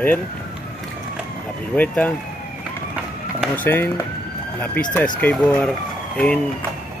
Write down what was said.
Ver la pirueta. Estamos en la pista de skateboard en